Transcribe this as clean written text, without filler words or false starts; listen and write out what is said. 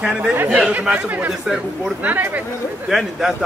Candidate, it doesn't match up with what they said, who voted for him, then that's the